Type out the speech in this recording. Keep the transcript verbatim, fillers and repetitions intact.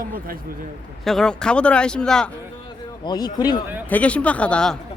한번 다시 도전해볼게요. 자, 그럼 가보도록 하겠습니다. 어, 이 그림 되게 신박하다.